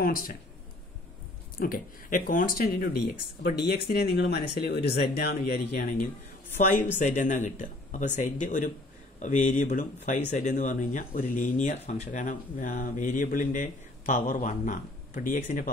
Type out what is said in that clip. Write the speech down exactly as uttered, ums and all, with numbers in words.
Constant okay a constant into d x. അപ്പോൾ D എക്സിനെ നിങ്ങൾ മനസ്സിൽ ഒരു സെഡ് ആണ് വിചാരിക്കുകയാണെങ്കിൽ ഫൈവ് സെഡ് എന്നാണ് കിട്ടുക. അപ്പോൾ സെഡ് ഒരു വേരിയബിളും ഫൈവ് സെഡ് എന്ന് പറഞ്ഞു കഴിഞ്ഞാൽ ഒരു ലീനിയർ ഫംഗ്ഷൻ, കാരണം വേരിയബിളിന്റെ പവർ വൺ ആണ്. അപ്പോൾ ഡി എക്സിന്റെ.